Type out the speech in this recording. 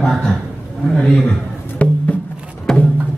Barka. Wẽnna reege.